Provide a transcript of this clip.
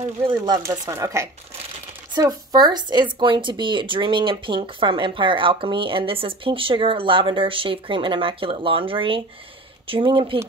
I really love this one. Okay. So first is going to be Dreaming in Pink from Empire Alchemy, and this is Pink Sugar, Lavender, Shave Cream, and Immaculate Laundry. Dreaming in Pink.